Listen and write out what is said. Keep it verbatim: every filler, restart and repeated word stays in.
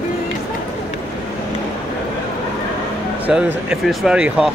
So if it's very hot,